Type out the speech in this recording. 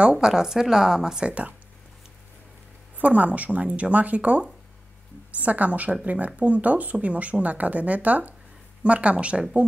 Para hacer la maceta. Formamos un anillo mágico, sacamos el primer punto, subimos una cadeneta, marcamos el punto.